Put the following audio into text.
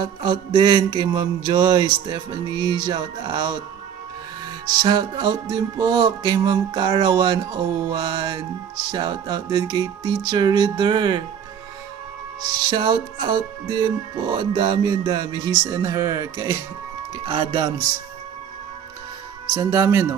Shout out din kay Ma'am Joy, Stephanie, shout out. Shout out din po kay Ma'am Cara 101. Shout out din kay Teacher Reader. Shout out din po, ang dami, ang dami. His and her, kay Adams. So, ang dami, no?